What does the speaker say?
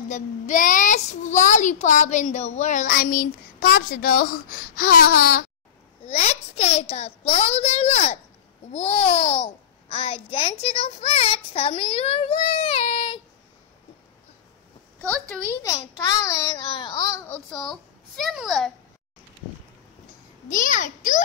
The best lollipop in the world. I mean, popsicle. Haha. Let's take a closer look. Whoa! Identical flags coming your way. Costa Rica and Thailand are also similar. They are two.